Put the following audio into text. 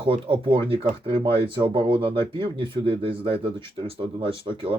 От опорниках тримається оборона на півдні, сюди десь, знаєте, до 411 кілометра.